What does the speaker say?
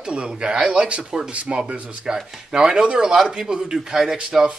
The little guy. I like supporting the small business guy. Now, I know there are a lot of people who do Kydex stuff.